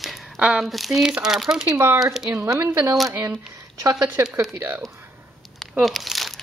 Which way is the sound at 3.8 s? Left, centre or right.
Right.